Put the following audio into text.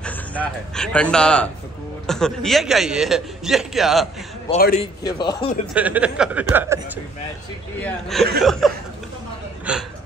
ठंडा है। ठंडा। ये क्या, ये क्या बॉडी के बॉल से कभी मैच किया।